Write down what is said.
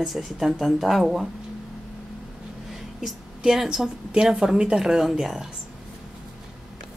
Necesitan tanta agua. Y tienen formitas redondeadas.